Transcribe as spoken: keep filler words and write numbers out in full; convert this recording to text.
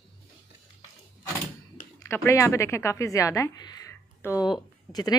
कपड़े यहाँ पे देखें काफ़ी ज़्यादा हैं, तो जितने।